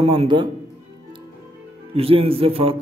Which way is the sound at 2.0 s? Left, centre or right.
Right.